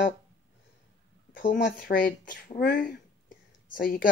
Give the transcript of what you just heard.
Pull my thread through. So you go